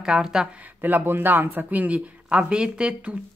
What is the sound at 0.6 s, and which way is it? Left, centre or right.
Speech, right.